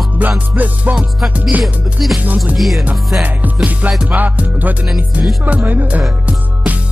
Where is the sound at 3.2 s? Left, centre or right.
Right.